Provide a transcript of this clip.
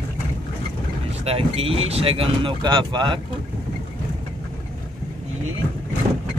A gente está aqui chegando no Cavaco. E